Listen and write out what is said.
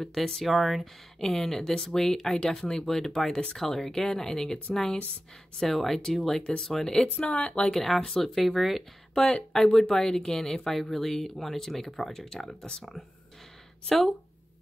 With this yarn and this weight, I definitely would buy this color again. I think it's nice. So I do like this one. It's not like an absolute favorite, but I would buy it again if I really wanted to make a project out of this one. So